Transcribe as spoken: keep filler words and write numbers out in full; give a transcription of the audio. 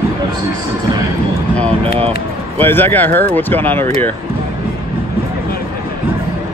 F C Cincinnati. Oh no. Wait, is that guy hurt? What's going on over here?